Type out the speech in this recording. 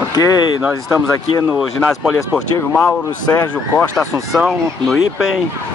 Ok, nós estamos aqui no Ginásio Poliesportivo Mauro Sérgio Costa Assunção, no IPEM.